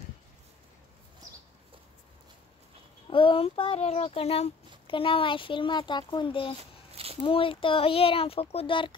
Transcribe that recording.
Îmi pare rău că n-am mai filmat acum de mult. Ieri am făcut doar.